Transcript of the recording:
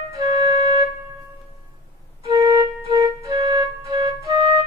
(no speech)